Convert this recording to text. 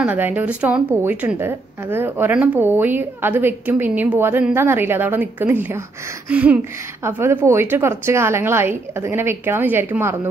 അത് അതിന്റെ ഒരു സ്റ്റോൺ പോയിട്ടുണ്ട്. അത് ഒരെണ്ണം പോയി, അത് വെക്കും, പിന്നെയും പോവും. അതെന്താണെന്നറിയില്ല, അതവിടെ നിൽക്കുന്നില്ല. അപ്പോൾ അത് പോയിട്ട് കുറച്ച് കാലങ്ങളായി. അതിങ്ങനെ വെക്കണം വിചാരിക്കും, മറന്നു.